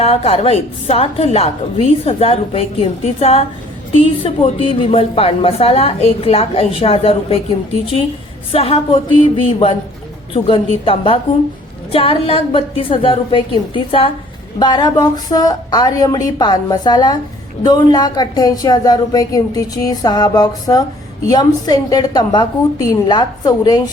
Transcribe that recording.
कारवाईत 7,20,000 रुपये किमतीचा 30 पोती विमल पान मसाला, 1,80,000 रुपये किमतीची 6 पोती V1 सुगंधी तंबाखू, 4,32,000 रुपये किमतीचा 12 बॉक्स RMD पान मसाला, 2,88,000 रुपये किमतीची 6 box M scented तंबाखू, 3,84.